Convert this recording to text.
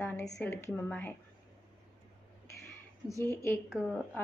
आने से लड़की मम्मा है। ये एक।